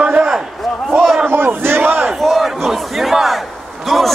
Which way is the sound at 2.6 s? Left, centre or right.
Centre.